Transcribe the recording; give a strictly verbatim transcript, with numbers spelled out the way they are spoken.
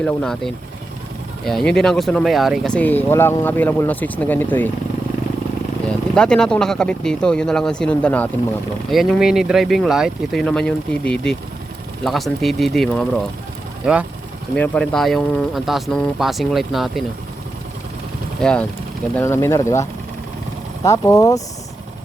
Ilaw natin. Ayan, yun din ang gusto ng may-ari kasi walang available na switch na ganito eh. Ayan. Dati na itong nakakabit dito, yun na lang ang sinundan natin, mga bro. Ayan yung mini driving light, ito yun naman yung T D D. Lakas ng T D D, mga bro. Di ba? So meron pa rin tayong ang taas ng passing light natin, oh. Ayan, ganda na ng minor, di ba? Tapos